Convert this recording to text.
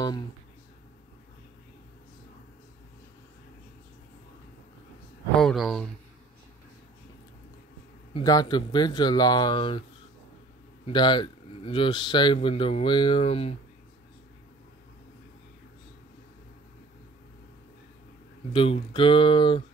Hold on. Got to visualize that you're saving the realm. Do good.